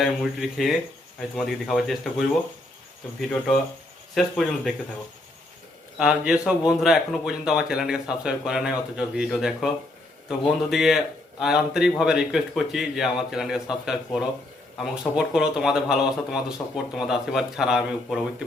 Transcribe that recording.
আমি মুড়ি টুড়ি খেয়ে আমি তোমাদেরকে দেখাবার চেষ্টা করব। তো ভিডিওটা শেষ পর্যন্ত দেখতে থাকো। আর যেসব বন্ধুরা এখনও পর্যন্ত আমার চ্যানেলটাকে সাবস্ক্রাইব করে নাই অথচ ভিডিও দেখো, তো বন্ধুদিকে আন্তরিকভাবে রিকোয়েস্ট করছি যে আমার চ্যানেলটাকে সাবস্ক্রাইব করো, আমাকে সাপোর্ট করো। তোমাদের ভালোবাসা, তোমাদের সাপোর্ট, তোমাদের আশীর্বাদ ছাড়া আমি পরবর্তী।